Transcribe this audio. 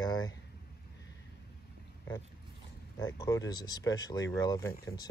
Guy. That quote is especially relevant considering.